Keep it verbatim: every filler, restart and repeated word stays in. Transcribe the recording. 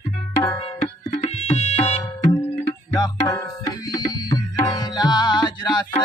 د خپل سوي زړه علاج را.